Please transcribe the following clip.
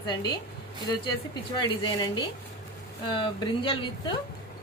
అండి. ఇది వచ్చేసి పిచ్చివాయి డిజైన్ అండి. Brinjal with.